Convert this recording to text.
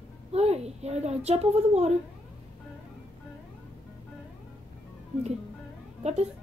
Alright, here I gotta jump over the water. Okay. Got this?